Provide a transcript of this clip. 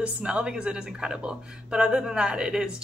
The smell, because it is incredible. But other than that, it is